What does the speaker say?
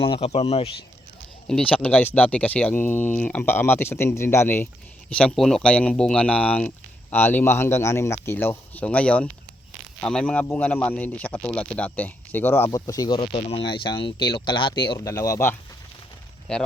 Mga ka-farmers. Hindi siya kagaya sa dati kasi ang kamatis natin din dati, isang puno kayang bunga ng 5 hanggang 6 na kilo. So ngayon, may mga bunga naman, hindi siya katulad sa dati. Siguro abot po siguro to ng mga 1 kilo kalahati or dalawa ba. Pero